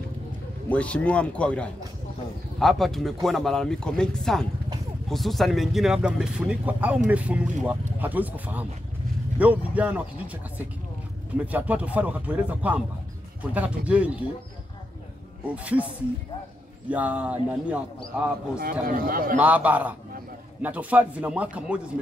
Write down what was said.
Mheshimiwa mkuu wa wilaya, hapa tumekuwa na malalamiko mengi sana, hususan mengine labda mmefunikwa au mmefunuliwa, hatuwezi kufahamu. Leo vijana wa kijiji cha Kaseke tumefyatua tofali, wakatueleza kwamba tunataka tujenge ofisi ya nani hapo hospitalini, maabara, na tofali zina mwaka mmoja.